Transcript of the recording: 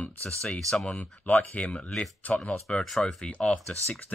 To see someone like him lift Tottenham Hotspur a trophy after 16